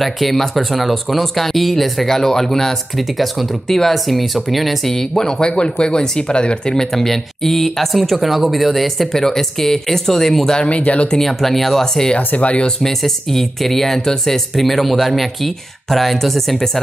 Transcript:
Para que más personas los conozcan y les regalo algunas críticas constructivas y mis opiniones y, bueno, juego el juego en sí para divertirme también. Y hace mucho que no hago video de este, pero es que esto de mudarme ya lo tenía planeado hace varios meses y quería entonces primero mudarme aquí para entonces empezar.